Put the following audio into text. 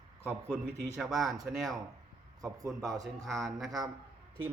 ขอบคุณวิถีชาวบ้าน Channel ขอบคุณบ่าวเสียงคานนะครับที่